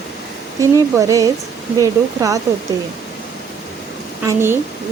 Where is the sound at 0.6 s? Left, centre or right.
Centre.